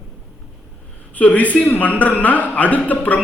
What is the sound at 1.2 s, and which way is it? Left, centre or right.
A man's voice, left.